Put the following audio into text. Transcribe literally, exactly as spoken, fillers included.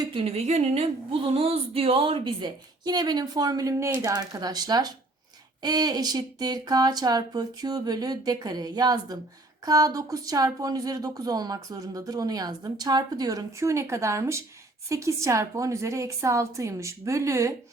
Büyüklüğünü ve yönünü bulunuz diyor bize. Yine benim formülüm neydi arkadaşlar? E eşittir K çarpı Q bölü D kare yazdım. K dokuz çarpı on üzeri dokuz olmak zorundadır. Onu yazdım. Çarpı diyorum. Q ne kadarmış? sekiz çarpı on üzeri eksi altıymış. Bölü.